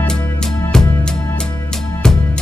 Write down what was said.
(no speech)